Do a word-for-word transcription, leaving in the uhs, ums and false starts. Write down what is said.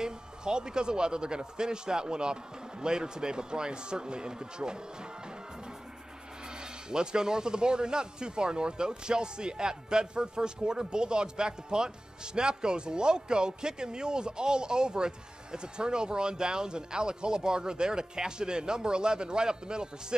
Called because of weather. They're going to finish that one up later today, but Bryan's certainly in control. Let's go north of the border. Not too far north, though. Chelsea at Bedford. First quarter. Bulldogs back to punt. Schnapp goes loco, kicking mules all over it. It's a turnover on downs, and Alec Hullabarger there to cash it in. Number eleven right up the middle for six.